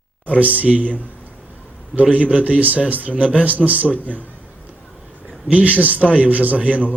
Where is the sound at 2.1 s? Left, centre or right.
Right.